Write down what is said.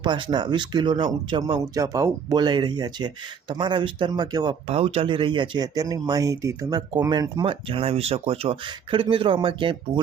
કપાસના 20 કિલોના ઊંચામાં ઊંચા ભાવ બોલાઈ રહ્યા છે. તમારા વિસ્તારમાં કેવા ભાવ ચાલી રહ્યા છે તેની માહિતી તમે કોમેન્ટમાં જણાવી શકો છો. ખેડૂત મિત્રો, આમાં ક્યાંય ભૂલ